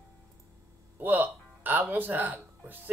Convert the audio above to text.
Well, I won't say I